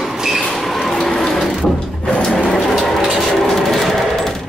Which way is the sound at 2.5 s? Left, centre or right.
Centre.